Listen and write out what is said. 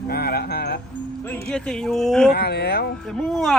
ห้าแล้วห้าแล้ว เฮ้ยเฮียสี่อยู่ ห้าแล้ว อย่ามั่ว